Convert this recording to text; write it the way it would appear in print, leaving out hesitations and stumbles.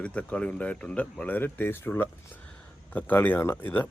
തക്കാളി ഉണ്ടായിട്ടുണ്ട്. വളരെ ടേസ്റ്റുള്ള തക്കാളിയാണ് ഇത്.